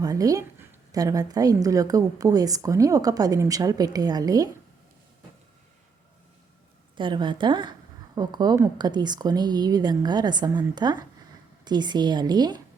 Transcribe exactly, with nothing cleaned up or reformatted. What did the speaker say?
తర్వాత ఇందులోకి ఉప్పు వేసుకొని ఒక పది నిమిషాలు పెట్టేయాలి. తర్వాత ఒక ముక్క తీసుకొని ఈ విధంగా రసం అంతా తీసేయాలి.